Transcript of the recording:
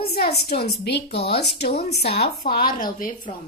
Are stones because stones are far away from.